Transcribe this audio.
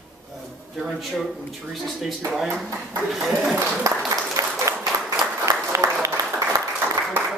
Darren Choate and Teresa Stacy Ryan.